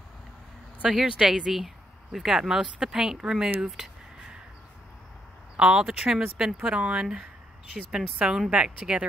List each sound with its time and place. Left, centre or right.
0.8 s speech: centre
3.7 s a sound: centre
5.6 s speech: centre